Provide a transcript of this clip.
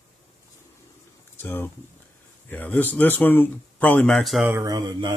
So yeah, this one probably max out around a